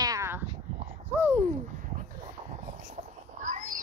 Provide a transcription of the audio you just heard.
Woo!